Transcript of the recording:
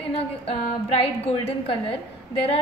In a bright golden color. There are